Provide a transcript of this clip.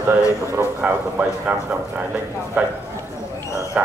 ដីគម្រប់93ឆ្នាំក្នុងថ្ងៃនេះ កិច្ចការ។